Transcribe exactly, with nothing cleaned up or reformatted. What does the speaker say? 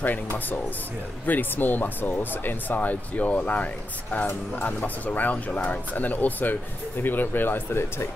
Training muscles, Yeah. really small muscles inside your larynx, um, and the muscles around your larynx. And then also, people don't realise that it takes.